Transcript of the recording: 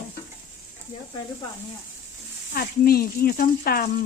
เยอะไปหรือเปล่าเนี่ย ผัดหมี่กินกับส้มตำ